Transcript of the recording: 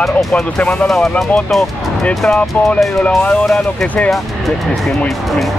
O cuando usted manda a lavar la moto, el trapo, la hidrolavadora, lo que sea. Es que muy.